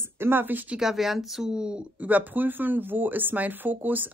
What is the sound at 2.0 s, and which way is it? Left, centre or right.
Speech, right.